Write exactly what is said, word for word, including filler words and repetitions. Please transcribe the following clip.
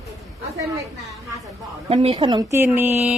เอาเส้นเล็กนะ มันมีขนมจีนมี